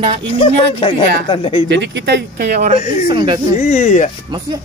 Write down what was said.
ininya gitu ya. Tanda hidup. Jadi kita kayak orang iseng datang. Iya. Maksudnya.